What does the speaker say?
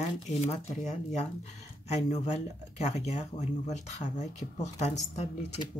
Et matériel, il y a une nouvelle carrière ou un nouvel travail qui porte une stabilité.